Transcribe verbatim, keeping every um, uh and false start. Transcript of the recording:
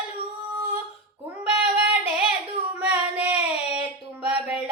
ಕುಂಬವಡೆದು ಮನೆ ತುಂಬ.